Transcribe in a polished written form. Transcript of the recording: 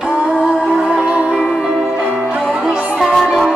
Kiedyś staną.